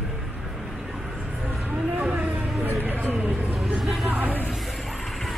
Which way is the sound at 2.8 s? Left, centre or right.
Right.